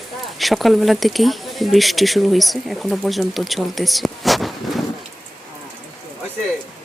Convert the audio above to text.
সকালবেলা থেকেই বৃষ্টি শুরু হয়েছে, এখনো পর্যন্ত চলতেছে।